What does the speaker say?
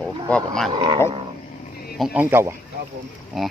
พอประมาณของเจ้าบ่ ครับผม อ๋อ